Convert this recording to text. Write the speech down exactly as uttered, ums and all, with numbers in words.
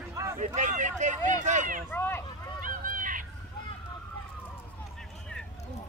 Repeat, repeat, repeat.